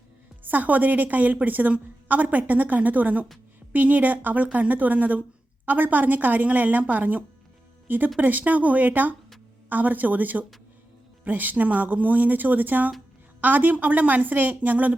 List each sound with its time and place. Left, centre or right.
0.4 s a woman's voice: right